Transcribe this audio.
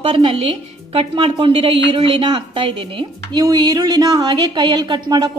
ಚಾಪರ್ನಲ್ಲಿ cut ಮಾಡ್ಕೊಂಡಿರೋ ಈರುಳ್ಳಿನ ಹಾಕ್ತಾ ಇದ್ದೀನಿ. ನೀವು ಈರುಳ್ಳಿನ ಹಾಗೆ ಕೈಯಲ್ಲಿ ಕಟ್ ಮಾಡಕ್